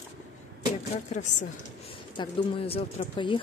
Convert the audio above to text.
Яка краса. Так, думаю, завтра поїхати.